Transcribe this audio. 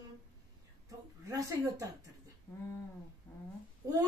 Rosa yo'taltirdi.